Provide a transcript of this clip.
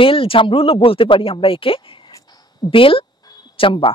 Bell জামরুলও বলতে পারি আমরা একে, বেল চাম্বা।